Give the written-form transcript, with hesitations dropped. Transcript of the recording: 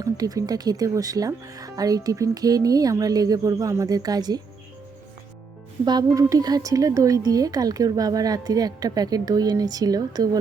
এখন টিফিনটা খেতে বসলাম, আর এই টিফিন খেয়ে নিয়েই আমরা লেগে পড়বো আমাদের কাজে। বাবু রুটি খাচ্ছিল দই দিয়ে, কালকে ওর বাবা রাত্রিরে একটা প্যাকেট দই এনেছিল, তো।